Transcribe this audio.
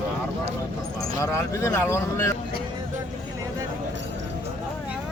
400.